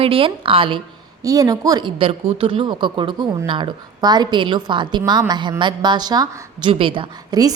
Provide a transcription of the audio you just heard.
Comedian Ali. ఈయనకు ఇద్దరు కూతుర్లు, ఒక కొడుకు ఉన్నాడు. వారి పేర్లు ఫాతిమా, మహమ్మద్ బాషా, జుబేదా.